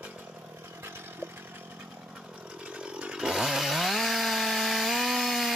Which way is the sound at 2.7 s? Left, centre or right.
Right.